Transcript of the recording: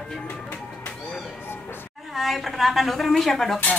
Hai, perkenalkan dokter, namanya siapa dokter?